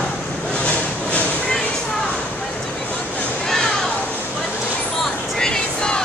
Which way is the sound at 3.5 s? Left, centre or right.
Centre.